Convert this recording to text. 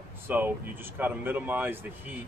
So you just gotta minimize the heat.